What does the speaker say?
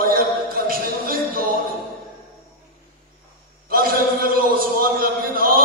Hian kan thleng vek dawn a ni. Kan thlen vek loh chuan kan rin.